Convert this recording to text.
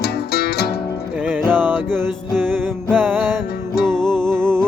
Ela gözlüm ben bu.